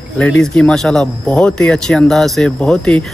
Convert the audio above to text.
Ladies की माशाल्लाह बहुत ही अच्छे अंदाज से, बहुत ही।